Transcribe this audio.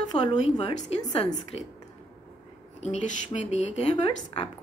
Following words in Sanskrit. English में दिए गए वर्ड्स आपको।